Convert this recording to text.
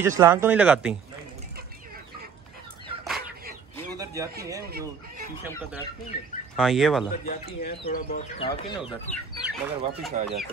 ये छलांग तो नहीं लगाती? ये उधर जाती है, जो शीशम का दरख्त नहीं है। हाँ, ये वाला। उधर जाती है, थोड़ा बहुत खा के ना उधर, मगर वापस आ जाती।